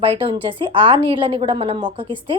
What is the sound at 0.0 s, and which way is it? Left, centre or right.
A woman's voice, right.